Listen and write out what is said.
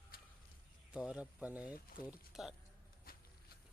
തോരപ്പനെ തുരുത്താൻ.